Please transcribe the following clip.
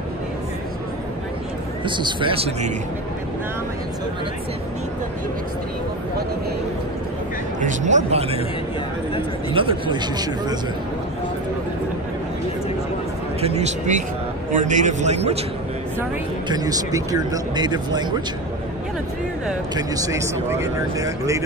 This is fascinating. There's more Bonaire. Another place you should visit. Can you speak your native language? Sorry? Can you speak your native language? Ja, natuurlijk. Can you say something in your native